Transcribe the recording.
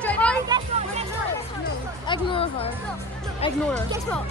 Ignore her. Ignore her. Guess what?